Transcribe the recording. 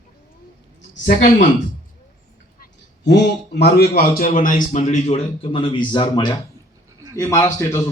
Second month હું મારું એક વાઉચર બનાવીશ મંડળી જોડે કે મને 20,000 મળ્યા, એ મારા સ્ટેટસ.